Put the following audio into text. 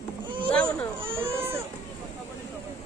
যাবো না।